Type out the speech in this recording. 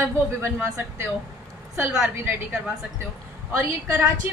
वो भी बनवा सकते हो, सलवार भी रेडी करवा सकते हो। और ये कराची।